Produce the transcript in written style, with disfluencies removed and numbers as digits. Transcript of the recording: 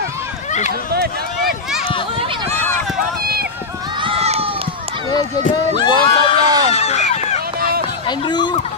Okay, Jaden. Andrew.